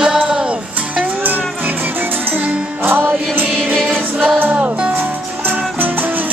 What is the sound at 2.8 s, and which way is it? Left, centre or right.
Music, right.